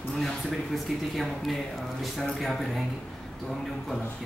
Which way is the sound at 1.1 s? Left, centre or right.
Centre.